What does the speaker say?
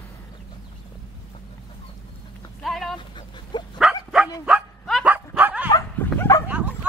Slalom. Op. Ja, und.